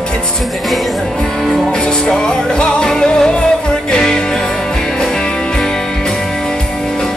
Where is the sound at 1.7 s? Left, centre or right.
Centre.